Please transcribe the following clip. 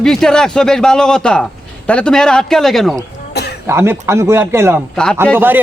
20টা রাখছো, বেশ ভালো কথা। তাহলে তুমি এর আটকালে কেন? আমি কই আটকাইলাম? তা আটকাইছো। আমাকে বাড়ি।